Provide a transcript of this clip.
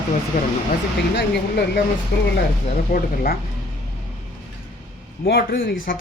வச்சுக்கிறோங்க. வச்சுக்கிட்டிங்கன்னா இங்கே உள்ள எல்லாமே ஸ்க்ரூவெல்லாம் இருக்குது, அதை போட்டுக்கலாம். மோட்ரு நீங்கள் சத்தம்.